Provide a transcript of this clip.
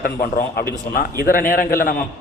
attend பண்ணுறோம் அப்படின்னு சொன்னால், இதர நேரங்களில் நம்ம